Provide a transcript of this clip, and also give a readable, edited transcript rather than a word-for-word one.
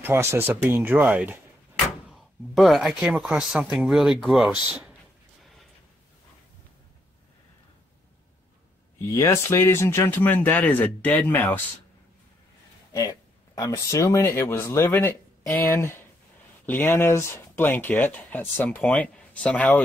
Process of being dried. But I came across something really gross. Yes, ladies and gentlemen, that is a dead mouse. And I'm assuming it was living in Leanna's blanket at some point. Somehow.